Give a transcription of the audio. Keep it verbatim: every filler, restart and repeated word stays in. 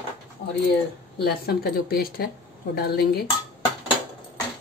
और ये लहसुन का जो पेस्ट है वो डाल देंगे।